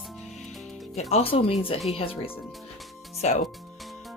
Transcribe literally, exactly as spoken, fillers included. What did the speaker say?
It also means that he has risen. So.